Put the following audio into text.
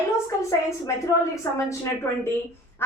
biological science మెథడాలజీకి సంబంధించినటువంటి